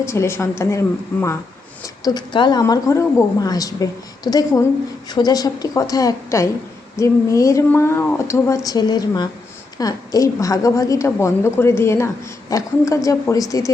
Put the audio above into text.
ছেলে সন্তানের মা। তো কাল আমার ঘরেও বৌমা আসবে। তো দেখুন, সোজাসাপটি কথা একটাই যে মেয়ের মা অথবা ছেলের মা, হ্যাঁ, এই ভাগাভাগিটা বন্ধ করে দিয়ে না এখনকার যা পরিস্থিতি।